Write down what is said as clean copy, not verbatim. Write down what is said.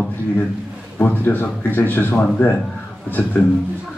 못 드려서 굉장히 죄송한데 어쨌든.